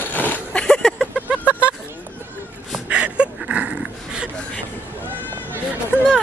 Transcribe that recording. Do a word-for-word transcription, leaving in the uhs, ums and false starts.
No.